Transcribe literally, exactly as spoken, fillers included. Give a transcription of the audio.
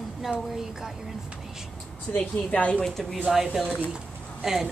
Know where you got your information. So they can evaluate the reliability and